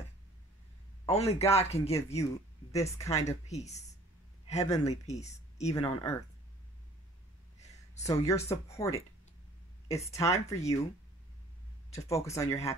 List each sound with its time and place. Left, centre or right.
1.0 s speech: centre
3.3 s speech: left
8.0 s speech: centre
11.9 s speech: centre